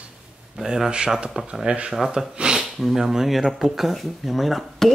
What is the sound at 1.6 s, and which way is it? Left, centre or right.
Speech, right.